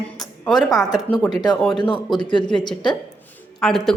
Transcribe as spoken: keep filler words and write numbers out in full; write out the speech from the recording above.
ഓരോ പാത്രത്തിൽ നിന്ന് കൂട്ടിയിട്ട് ഓരോന്ന് ഒതുക്കി ഒതുക്കി വെച്ചിട്ട് അടുത്ത്.